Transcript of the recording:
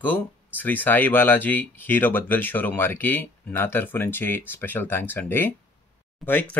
Shri Sai Balaji hero Badvel showroom వారికి నా తరఫు నుంచి స్పెషల్ thanks అండి. బైక్.